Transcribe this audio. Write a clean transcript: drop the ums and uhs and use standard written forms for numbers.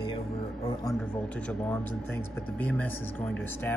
Over or under voltage alarms and things, but the BMS is going to establish.